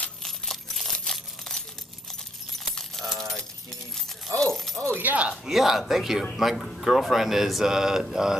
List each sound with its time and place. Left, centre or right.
0.2 s coin: centre
1.0 s crumpling: centre
2.7 s keys jangling: centre
4.4 s speech: centre
4.9 s speech: right
5.4 s speech: centre